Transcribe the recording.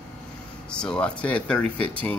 So I said 3015.